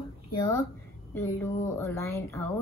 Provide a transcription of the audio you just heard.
Here we'll do a line out.